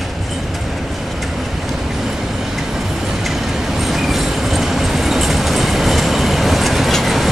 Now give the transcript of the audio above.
(no speech)